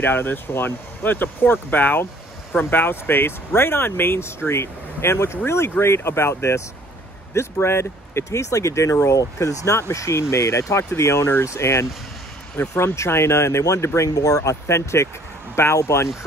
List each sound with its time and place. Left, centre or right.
0.0 s speech: left
9.2 s speech: left
9.8 s speech: left
12.5 s speech: left
14.1 s speech: left